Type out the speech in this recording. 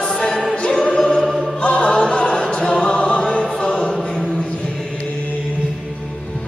Send you all a joyful new year.